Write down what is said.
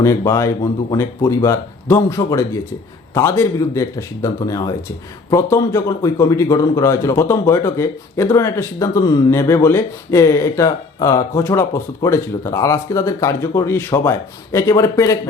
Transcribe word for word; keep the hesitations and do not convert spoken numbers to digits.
অনেক ভাই বন্ধু, অনেক পরিবার ধ্বংস করে দিয়েছে, তাদের বিরুদ্ধে একটা সিদ্ধান্ত নেওয়া হয়েছে। প্রথম যখন ওই কমিটি গঠন করা হয়েছিল, প্রথম বৈঠকে এ ধরনের একটা সিদ্ধান্ত নেবে বলে একটা খসড়া প্রস্তুত করেছিল তারা। আর আজকে তাদের কার্যকরী সভায় একেবারে পেরেক।